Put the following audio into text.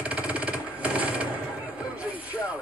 Losing Charlie.